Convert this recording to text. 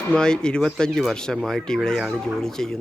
ഇസ്മായിൽ 25 വർഷമായിട്ട് ഇവിടെയാണ് ജോലി ചെയ്യുന്നത്.